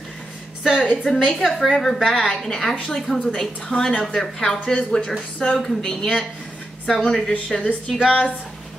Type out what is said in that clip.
So it's a Makeup Forever bag, and it actually comes with a ton of their pouches, which are so convenient. So I wanted to show this to you guys.